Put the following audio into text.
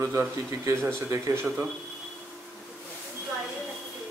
আর কি কি কেস আছে দেখে এসো তো।